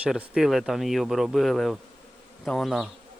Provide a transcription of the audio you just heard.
Шерстили там її обробили, та вона.